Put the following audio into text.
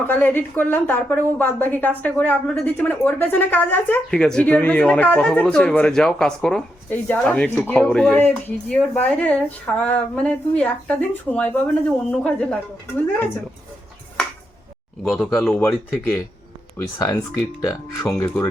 সকালে এডিট করলাম, তারপরে ও বাদ বাকি কাজটা করে আপলোডে দিচ্ছে, মানে ওর পেছনে কাজ আছে, ঠিক আছে, তুমি ভিডিওর পেছনে কাজ অনেক কথা বলেছো, আছে, চলছে। এবারে যাও কাজ করো। এই যারা আমি একটু খবরে যাই। ভিডিও করে ভিডিওর বাইরে সারা, মানে তুমি একটা দিন সময় পাবে না যে অন্য কাজে লাগো, বুঝতে পেরেছো? গতকাল ও বাড়ির থেকে ওই সায়েন্স কিটটা সঙ্গে করে।